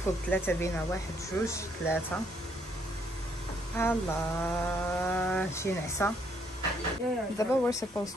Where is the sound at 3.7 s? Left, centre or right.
Centre.